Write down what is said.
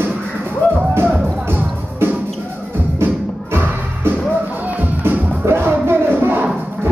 Раунд номер 2.